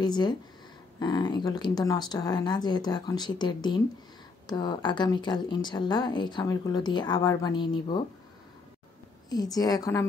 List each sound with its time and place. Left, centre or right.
0.0 s a woman's voice: centre
9.3 s speech: centre